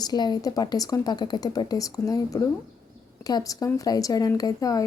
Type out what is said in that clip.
అయితే పట్టేసుకొని పక్కకైతే పెట్టేసుకుందాం. ఇప్పుడు క్యాప్సికమ్ ఫ్రై చేయడానికి అయితే ఆయిల్.